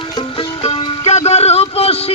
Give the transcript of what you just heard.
কে গো রূপসী।